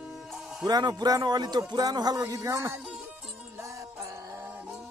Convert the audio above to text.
पुरानो पुरानो अलि त्यो पुरानो खालको गीत गाउन।